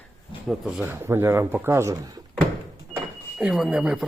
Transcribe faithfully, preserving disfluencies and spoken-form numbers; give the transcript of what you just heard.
Ну, то вже малярам покажу. І вони виправлять.